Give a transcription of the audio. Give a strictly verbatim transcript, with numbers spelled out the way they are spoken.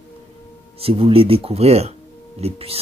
Si vous voulez découvrir les puissances